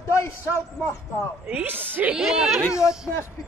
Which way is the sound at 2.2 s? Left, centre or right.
Centre.